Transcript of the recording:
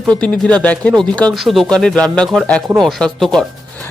প্রতিনিধিরা দেখেন অধিকাংশ দোকানের রান্নাঘর এখনও অস্বাস্থ্যকর।